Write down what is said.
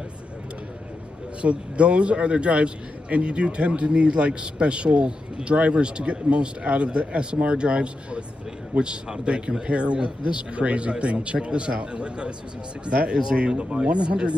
So those are their drives, and you do tend to need like special drivers to get the most out of the SMR drives, which they compare with this crazy thing. Check this out. That is a 100.